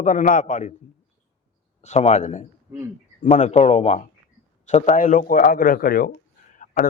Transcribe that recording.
પોતાને ના પાડી હતી સમાજને, મને તોડોમાં, છતાં એ લોકોએ આગ્રહ કર્યો અને.